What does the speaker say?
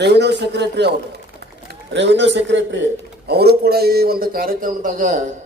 Revenue secretary ಅವರು, revenue secretary ಅವರು ಕೂಡ ಈ ಒಂದು ಕಾರ್ಯಕ್ರಮದಾಗ.